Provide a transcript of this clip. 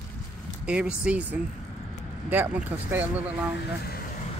Every season. That one could stay a little longer.